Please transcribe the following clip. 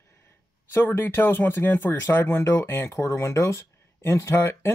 Silver details once again for your side window and quarter windows.